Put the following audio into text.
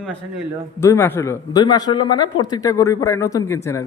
2 মাস হইলো। 2 মাস হলো মানে প্রত্যেকটা গরু প্রায় নতুন কিনছেন আর।